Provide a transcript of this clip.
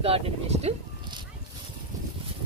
Garden waste.